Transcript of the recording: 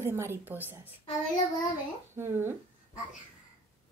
De mariposas. A ver, ¿lo puedo ver? Vale.